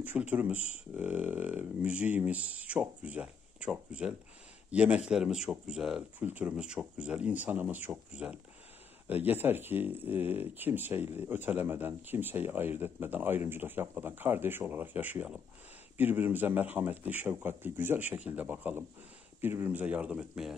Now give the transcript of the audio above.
Kültürümüz, müziğimiz çok güzel, çok güzel. Yemeklerimiz çok güzel, kültürümüz çok güzel, insanımız çok güzel. Yeter ki kimseyi ötelemeden, kimseyi ayırt etmeden, ayrımcılık yapmadan kardeş olarak yaşayalım. Birbirimize merhametli, şefkatli, güzel şekilde bakalım. Birbirimize yardım etmeye.